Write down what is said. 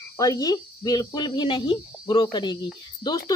और ये बिल्कुल भी नहीं ग्रो करेगी। दोस्तों।